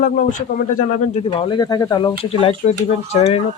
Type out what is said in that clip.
লাগলো অবশ্যই কমেন্টে জানাবেন। যদি ভালো লেগে থাকে তাহলে অবশ্যই একটি লাইক করে দিবেন। চ্যানেলে।